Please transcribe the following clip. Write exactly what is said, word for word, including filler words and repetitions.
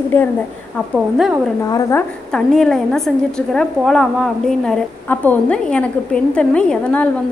இருந்தேன். அப்போ வந்து அவர் நாரதா தண்ணீரில் என்ன செஞ்சிட்ருக்கிற, போகலாமா அப்படின்னாரு. அப்போ வந்து எனக்கு பெண் தன்மை எதனால் வந்து.